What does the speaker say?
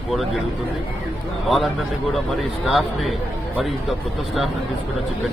పోవడం జరుగుతుంది. వాళ్ళందరినీ కూడా మరి స్టాఫ్ ని, మరి ఇంకా కొత్త స్టాఫ్ ని తీసుకుని వచ్చి.